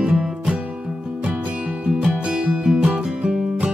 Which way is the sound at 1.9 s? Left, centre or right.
Centre.